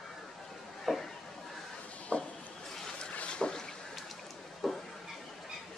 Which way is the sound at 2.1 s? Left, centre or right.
Left.